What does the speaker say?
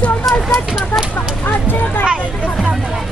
Olmaz, kaçma kaçma. Arkaya.